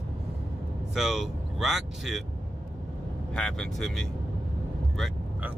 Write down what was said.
So, rock chip happened to me. Right. Oh.